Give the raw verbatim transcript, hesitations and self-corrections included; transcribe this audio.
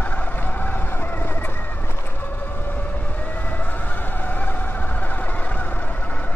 (no speech)